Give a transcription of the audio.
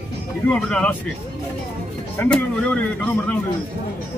இதுவும் அப்படிதான். Last central ஒரே ஒரு கனவு மட்டும் தான் வந்தது.